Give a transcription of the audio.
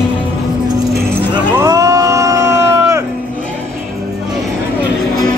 Jawohl!